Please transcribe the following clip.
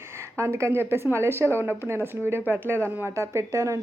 అందుకని చెప్పేసి మలేషియాలో ఉన్నప్పుడు నేను అసలు వీడియో పెట్టలేదన్నమాట. పెట్టానంటే.